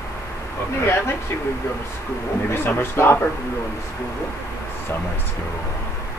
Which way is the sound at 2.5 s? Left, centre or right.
Left.